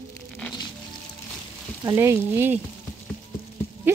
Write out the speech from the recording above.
Olha aí.